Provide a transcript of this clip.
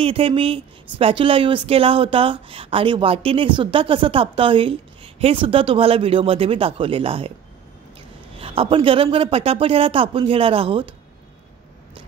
इथे मी spatula use केला होता आणि वाटीने सुद्धा कसं थापता होईल हे सुद्धा तुम्हाला व्हिडिओमध्ये मी दाखवलेलं आहे. आपण गरम गरम पटापट ह्याला थापून घेणार आहोत.